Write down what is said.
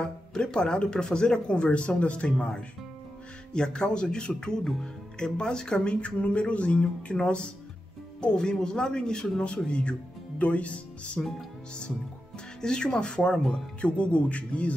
Preparado para fazer a conversão desta imagem. E a causa disso tudo é basicamente um numerozinho que nós ouvimos lá no início do nosso vídeo, 255. Existe uma fórmula que o Google utiliza.